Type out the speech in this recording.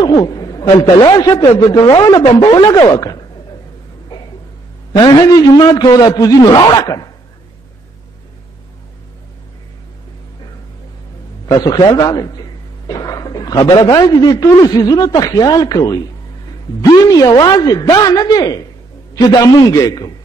خو هلته لاړ شه، پیپټر راوله، بمبه ولګوه که نه. هغه دې جومات کې دا پوزي نو راوړه که نه. تاسو خیال راغی؟ خبره دا چې دې ټولو څیزونو ته خیال کوئ. دین یوازې دا نه دی چې دا مونږ یې کوو.